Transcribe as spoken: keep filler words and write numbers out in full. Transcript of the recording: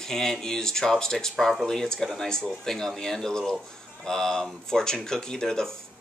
Can't use chopsticks properly. It's got a nice little thing on the end, a little um, fortune cookie. They're the